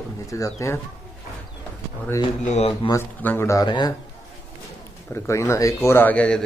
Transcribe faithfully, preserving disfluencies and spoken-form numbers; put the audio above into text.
नीचे जाते हैं और ये लोग मस्त पतंग उड़ा रहे हैं, पर कोई ना, एक और आ गया ये।